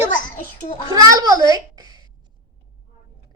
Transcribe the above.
Kral balık.